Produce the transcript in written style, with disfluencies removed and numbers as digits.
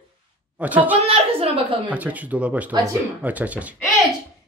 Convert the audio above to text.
Aç aç. Kapının arkasına bakalım önce. Aç aç şu dolabı, aç dolabı. Açayım mı? Aç aç aç. 3.